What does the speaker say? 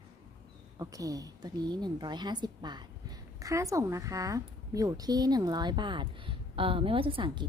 โอเค ตัวนี้ 150 บาท ค่าส่งนะคะอยู่ที่ 100 บาท ไม่ว่าจะสั่งกี่